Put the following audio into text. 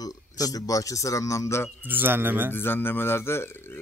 İşte bahçesel anlamda düzenleme. Düzenlemelerde.